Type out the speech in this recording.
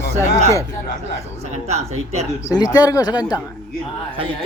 Saliter. Sagantang, saliter. Saliter ko sagantang? Saliter.